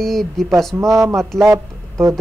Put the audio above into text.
دی پس ما مطلب په.